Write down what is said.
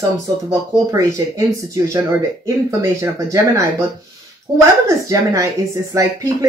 Some sort of a corporation, institution, or the information of a Gemini. But whoever this Gemini is, it's like people.